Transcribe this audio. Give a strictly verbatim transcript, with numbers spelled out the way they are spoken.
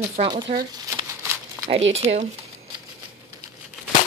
The front with her? I do too.